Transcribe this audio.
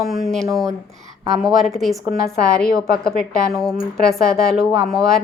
నేను అమ్మవారికి తీసుకున్న శారీ ఓ పక్క పెట్టాను. ప్రసాదాలు అమ్మవారిని.